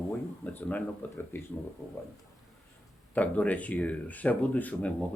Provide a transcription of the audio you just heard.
Національно-патріотичного виховання. Так, до речі, ще будуть, що ми могли.